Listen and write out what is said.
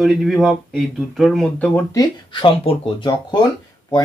তড়িৎ বিভব, এই দুটোর মধ্যবর্তী সম্পর্ক। যখন